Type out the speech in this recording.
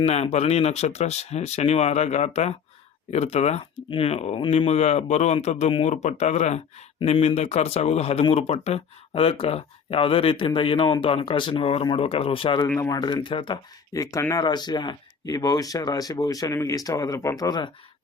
ಇನ್ನು ಭರಣಿ ನಕ್ಷತ್ರ, ಶನಿವಾರ ಘಾತ ಇರ್ತದೆ. ನಿಮಗೆ ಬರುವಂಥದ್ದು 3 ಪಟ್ಟಾದ್ರೆ ನಿಮ್ಮಿಂದ ಖರ್ಚಾಗೋದು 13 ಪಟ್ಟು. ಅದಕ್ಕೆ ಯಾವುದೇ ರೀತಿಯಿಂದ ಏನೋ ಒಂದು ಹಣಕಾಸಿನ ವ್ಯವಹಾರ ಮಾಡ್ಬೇಕಾದ್ರೆ ಹುಷಾರಿಂದ ಮಾಡಿರಿ ಅಂತ ಹೇಳ್ತಾ, ಈ ಕನ್ಯಾ ರಾಶಿಯ ಈ ಭವಿಷ್ಯ, ರಾಶಿ ಭವಿಷ್ಯ ನಿಮಗೆ ಇಷ್ಟವಾದ್ರಪ್ಪ ಅಂತಂದ್ರೆ.